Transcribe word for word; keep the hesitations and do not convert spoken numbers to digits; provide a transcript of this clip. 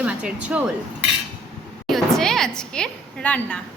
মাছের ঝোল। এই হচ্ছে আজকের রান্না।